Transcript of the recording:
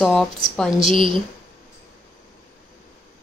Soft, spongy.